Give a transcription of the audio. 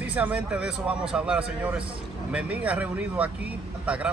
Precisamente de eso vamos a hablar, señores. Memín ha reunido aquí esta gran